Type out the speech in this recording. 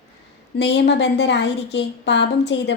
നിയമബദ്ധരായിരിക്കെ പാപം ചെയ്തവർ.